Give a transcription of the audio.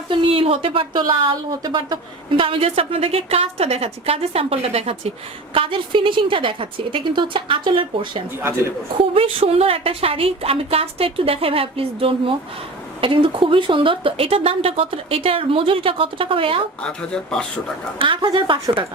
নীল হতে পারতো, লাল হতে পারতো, কিন্তু আমি জাস্ট আপনাদেরকে কাজটা দেখাচ্ছি, কাজের স্যাম্পলটা দেখাচ্ছি, কাজের ফিনিশিংটা দেখাচ্ছি। এটা কিন্তু হচ্ছে আঁচলের পোর্শন। খুবই সুন্দর একটা শাড়ি। আমি কাজটা একটু দেখাই ভাইয়া, please don't move. এটা কিন্তু খুবই সুন্দর। তো এটার দামটা কত, এটার মজুরিটা কত টাকা ভাইয়া? 8500 টাকা। 8500 টাকা।